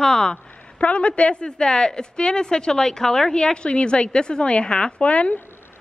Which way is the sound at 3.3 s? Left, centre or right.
Left.